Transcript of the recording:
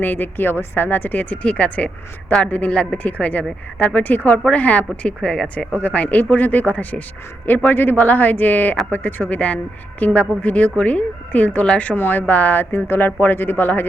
নেই যে কী অবস্থা, আচ্ছা ঠিক আছে, ঠিক আছে, তো আর 2 দিন লাগবে ঠিক হয়ে যাবে। তারপর ঠিক হওয়ার পরে হ্যাঁ আপু ঠিক হয়ে গেছে, ওকে ফাইন, এই পর্যন্তই কথা শেষ। এরপর যদি বলা হয় যে আপু একটা ছবি দেন, কিংবা আপু ভিডিও করি তিল তোলার সময় বা তিল তোলার পরে যদি বলা হয় যে।